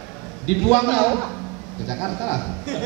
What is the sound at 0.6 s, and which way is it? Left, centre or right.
A man's voice, centre.